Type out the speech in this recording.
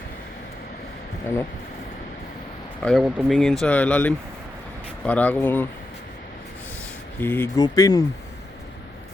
Ano? Ayaw kong tumingin sa lalim. Para akong higupin.